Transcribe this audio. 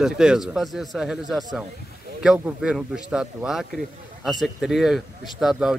Difícil fazer essa realização, que é o governo do estado do Acre, a Secretaria Estadual.